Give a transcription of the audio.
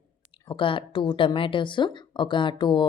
ఒక 2 టమాటోస్, ఒక 2.